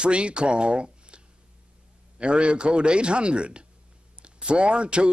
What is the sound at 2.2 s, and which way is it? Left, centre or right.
A man's voice, right.